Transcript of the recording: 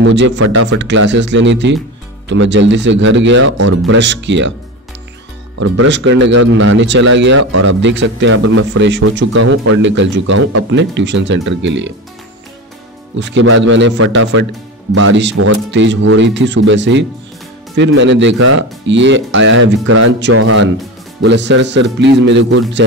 मुझे फटाफट क्लासेस लेनी थी तो मैं जल्दी से घर गया और ब्रश किया, और ब्रश करने के बाद नहाने चला गया। और आप देख सकते हैं यहाँ पर मैं फ्रेश हो चुका हूँ और निकल चुका हूँ अपने ट्यूशन सेंटर के लिए। उसके बाद मैंने फटाफट, बारिश बहुत तेज़ हो रही थी सुबह से ही, फिर मैंने देखा ये आया है विक्रांत चौहान। बोला sir sir please मेरे को।